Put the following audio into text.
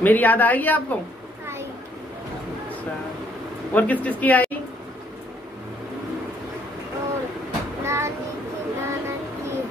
मेरी याद आएगी आपको? आई। अच्छा, और किस किस की आई? और नानी की, नाना की।